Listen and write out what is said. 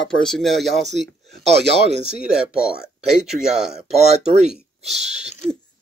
Personnel, y'all see? Oh, y'all didn't see that part. Patreon, part 3.